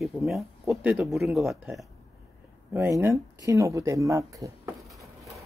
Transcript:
여기 보면 꽃대도 무른 것 같아요. 이 아이는 Queen of Denmark.